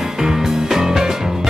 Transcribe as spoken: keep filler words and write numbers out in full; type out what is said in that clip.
(no speech)